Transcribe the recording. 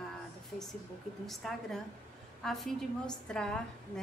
Do Facebook e do Instagram, a fim de mostrar, né,